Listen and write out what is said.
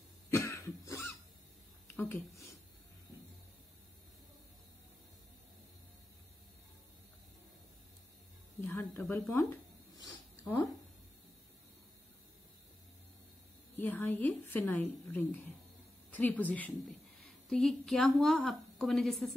Okay, यहाँ double bond और यहाँ ये फिनाइल रिंग है 3 पोजीशन पे। तो ये क्या हुआ, आपको मैंने जैसे